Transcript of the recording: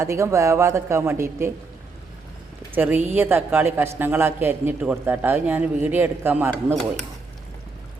അധികം വേവാതെക്കാൻ വേണ്ടിയിട്ട് ചെറിയ തക്കാളി കഷ്ണങ്ങളാക്കി അരിഞ്ഞിട്ട് കൊടുത്താട്ടോ. അത് ഞാൻ വീഡിയോ എടുക്കാൻ മറന്നുപോയി.